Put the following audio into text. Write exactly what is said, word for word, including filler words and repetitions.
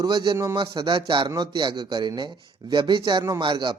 પૂર્વજન્મમાં સદાચારનો ત્યાગ કરીને વ્યભિચારનો માર્ગ.